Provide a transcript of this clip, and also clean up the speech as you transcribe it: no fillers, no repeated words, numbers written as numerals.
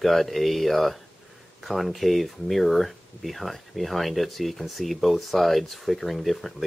Got a concave mirror behind it so you can see both sides flickering differently.